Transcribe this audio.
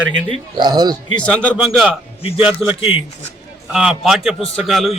జరిగింది. ఈ సందర్భంగా విద్యార్థులకి పాఠ్య పుస్తకాలు,